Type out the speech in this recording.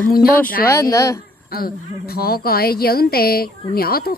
Mus nyob nrad, thov kom yawg wb ntes kuv niam ob tug.